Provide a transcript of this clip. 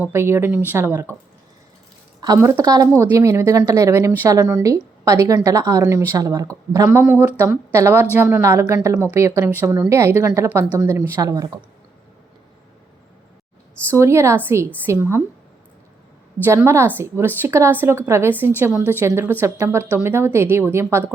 37 నిమిషాల వరకు. అమృతకాలము ఉదయం 8 గంటల 20 నిమిషాల నుండి 10 గంటల 6 నిమిషాల వరకు. బ్రహ్మ ముహూర్తం తెల్లవారుజామున 4 గంటల 31 నిమిషం నుండి 5 గంటల 19 నిమిషాల వరకు. సూర్యరాశి సింహం, జన్మరాశి వృశ్చిక రాశిలోకి ప్రవేశించే ముందు చంద్రుడు సెప్టెంబర్ 9వ తేదీ ఉదయం 11.